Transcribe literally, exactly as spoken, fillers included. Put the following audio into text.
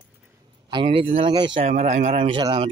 Hanggang dito na lang guys. Maraming maraming salamat.